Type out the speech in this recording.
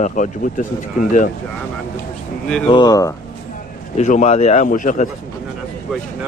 Qa ǧbu tasen tekken da. Wah. Ijj umar di ɛam uca qa.